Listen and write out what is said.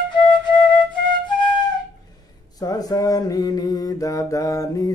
सा सा नी नी दा दा नी।